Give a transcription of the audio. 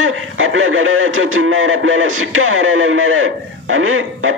आपल्या घड्याळाच्या चिन्हावर आपल्याला शिक्का मारावा लागणार आहे आणि.